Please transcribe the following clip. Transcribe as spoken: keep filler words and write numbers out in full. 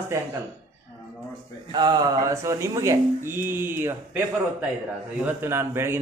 ನಮಸ್ತೆ ಅಂಕಲ್. ನಮಸ್ತೆ. ಸೊ ನಿಮಗೆ ಈ ಪೇಪರ್ ಓದ್ತಾ ಇದ್ದೀರಾ? ಸೊ ಇವತ್ತು ನಾನು ಬೆಳಗಿನ.